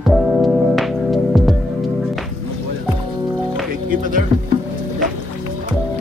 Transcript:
Okay, keep it there. Yeah.